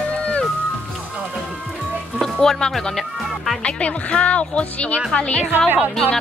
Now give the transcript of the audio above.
รู้สึกอ้วนมากเลยตอนเนี้ย ไอติมข้าวโคชิฮิคาริข้าวของนีงา